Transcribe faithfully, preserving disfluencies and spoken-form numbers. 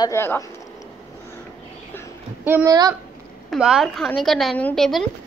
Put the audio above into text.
जाएगा। ये मेरा बाहर खाने का डाइनिंग टेबल।